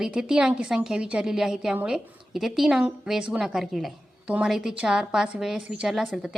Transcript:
इथे 3 अंकी संख्या विचारलेली आहे, त्यामुळे इथे 3 वेळेस गुणाकार केलेला आहे. तुम्हाला इथे 4-5 वेळेस विचारला असेल तर.